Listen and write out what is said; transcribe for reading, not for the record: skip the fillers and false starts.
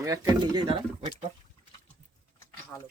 একটা নিয়ে যাই, দাঁড়া, ওয়েট কর। ভালো।